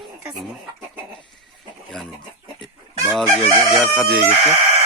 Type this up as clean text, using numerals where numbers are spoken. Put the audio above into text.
Hı. Yani bazı yerde yarka diye geçer.